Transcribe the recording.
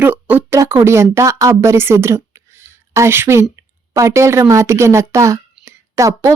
ಉತ್ತರ ಕೊಡಿ ಅಂತ ಅಬ್ಬರಿಸಿದ್ರು. ಅಶ್ವಿನ್ ಪಟೇಲ್ರ ಮಾತಿಗೆ ನಗ್ತಾ, ತಪ್ಪು.